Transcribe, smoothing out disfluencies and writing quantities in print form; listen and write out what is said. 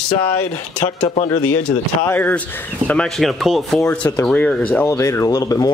Side, tucked up under the edge of the tires. I'm actually going to pull it forward so that the rear is elevated a little bit more.